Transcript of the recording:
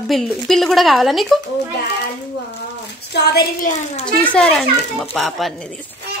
Bill కూడా కావాలా నీకు? స్ట్రాబెర్రీ. చూసారండి మా పాప అన్ని.